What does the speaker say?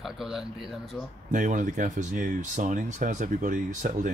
Go there and beat them as well. Now you're one of the gaffer's new signings. How's everybody settled in?